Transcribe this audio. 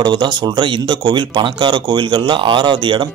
சொல்ற இந்த கோவில் பணக்கார கோவில்கள்ல 6வது இடம்.